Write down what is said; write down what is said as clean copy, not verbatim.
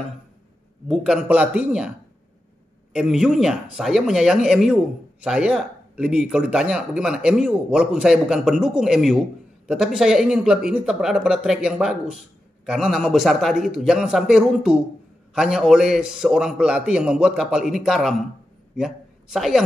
Bukan pelatihnya, MU-nya. Saya menyayangi MU. Saya lebih kalau ditanya bagaimana MU, walaupun saya bukan pendukung MU, tetapi saya ingin klub ini tetap berada pada track yang bagus. Karena nama besar tadi itu, jangan sampai runtuh hanya oleh seorang pelatih yang membuat kapal ini karam. Ya, sayang.